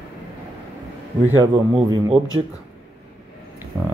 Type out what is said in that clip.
We have a moving object.